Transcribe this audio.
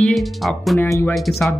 ये आपको नया UI के साथ।